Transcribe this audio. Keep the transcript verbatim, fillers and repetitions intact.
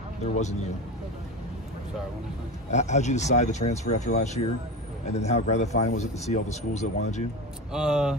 There wasn't you. Sorry, one more time. How'd you decide to transfer after last year? And then how gratifying was it to see all the schools that wanted you? Uh,